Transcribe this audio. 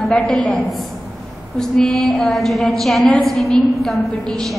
Battle lens. उसने जो है channel swimming competition.